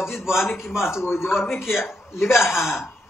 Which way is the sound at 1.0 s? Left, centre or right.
Left.